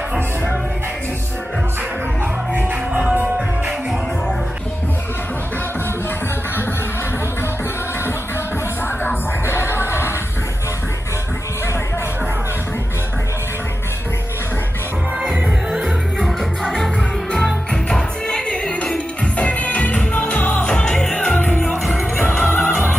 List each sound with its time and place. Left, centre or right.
9.0 s music: left
15.2 s music: centre
17.8 s music: centre
19.3 s music: left
20.6 s music: centre
21.4 s music: left
21.6 s music: centre
22.4 s music: left